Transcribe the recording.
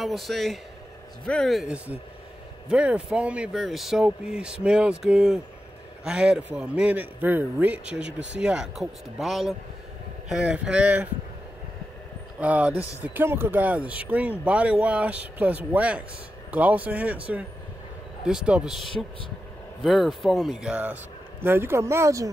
I will say it's very foamy, very soapy, smells good. I had it for a minute. Very rich, as you can see how it coats the bottle, half half. This is the Chemical Guys Extreme Body Wash plus Wax Gloss Enhancer. This stuff shoots very foamy, guys. Now you can imagine.